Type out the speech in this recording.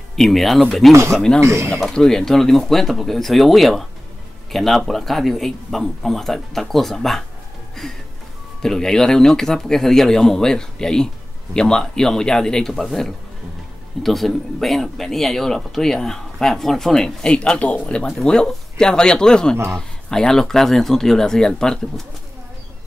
Y mira, nos venimos caminando en la patrulla, entonces nos dimos cuenta porque se oyó bulla, va, que andaba por acá, digo, hey, vamos a tal cosa, va. Pero ya iba a reunión quizás porque ese día lo íbamos a ver de ahí, íbamos ya directo para el cerro. Entonces, bueno, venía yo la patrulla, hey, alto, levante, voy, ya sabía todo eso. Allá los clases entonces yo le hacía el parte, pues.